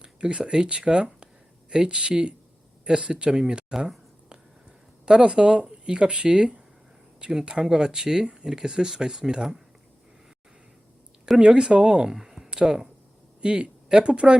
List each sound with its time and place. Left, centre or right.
0.0 s speech: right
5.0 s speech: right
11.3 s speech: right
12.1 s a sound: centre
12.5 s speech: centre